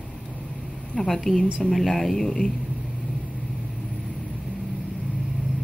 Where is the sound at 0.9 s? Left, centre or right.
Centre.